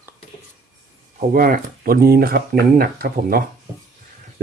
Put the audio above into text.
เพราะว่าตัวนี้นะครับเน้นหนักครับผมเนาะ